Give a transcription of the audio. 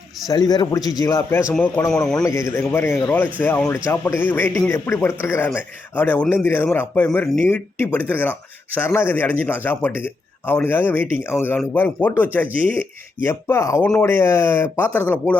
சளி வேறு பிடிச்சிச்சிங்களா, பேசும்போது கொண கொண கொணன்னு கேட்குது. எங்கள் பாருங்க, எங்கள் ரோலக்ஸு அவனுடைய சாப்பாட்டுக்கு வெயிட்டிங் எப்படி படுத்திருக்கிறான்னு. அப்படியே ஒன்றும் தெரியாத மாதிரி அப்பா மாதிரி நீட்டி படுத்திருக்கிறான். சரணாகதி அடைஞ்சிட்டான் சாப்பாட்டுக்கு. அவனுக்காக வெயிட்டிங். அவனுக்கு பாருங்க போட்டு வச்சாச்சு. எப்போ அவனுடைய பாத்திரத்தில் போடுவாங்க.